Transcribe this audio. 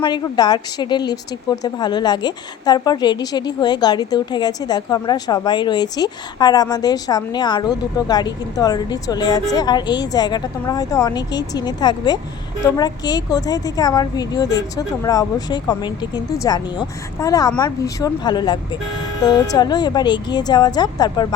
আমার একটু ডার্ক শেডের লিপস্টিক পরতে ভালো লাগে। তারপর রেডি সেডি হয়ে গাড়িতে উঠে গেছি। দেখো আমরা সবাই রয়েছি, আর আমাদের সামনে আরও দুটো গাড়ি কিন্তু অলরেডি চলে যাচ্ছে। আর এই জায়গাটা তোমরা হয়তো অনেকেই চিনে থাকবে। তোমরা কে কোথায় থেকে আমার ভিডিও দেখছো তোমরা অবশ্যই কমেন্টে কিন্তু জানিও, তাহলে আমার ভীষণ ভালো লাগবে। তো চলো এবার এগিয়ে যাওয়া যাক। তারপর।